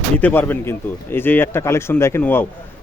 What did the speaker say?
নিতে পারবেন কিন্তু। এই যে একটা কালেকশন দেখেন, ওয়াও।